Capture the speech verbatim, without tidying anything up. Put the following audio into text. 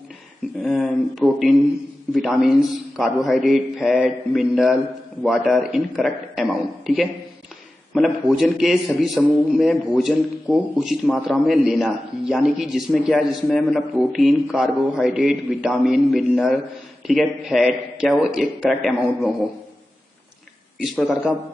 protein, vitamin, carbohydrate, fat, mineral, water in correct amount. ठीक है, मतलब भोजन के सभी समूह में भोजन को उचित मात्रा में लेना, यानी कि जिसमें क्या है, जिसमें मतलब protein, carbohydrate, vitamin, mineral, ठीक है, फैट क्या हो, एक करेक्ट अमाउंट में हो, इस प्रकार का।